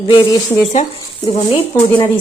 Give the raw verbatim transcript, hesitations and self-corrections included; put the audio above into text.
Variation చేసా. ఇదిగోండి, పుదీనా.